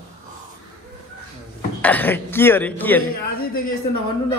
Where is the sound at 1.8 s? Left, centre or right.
Centre.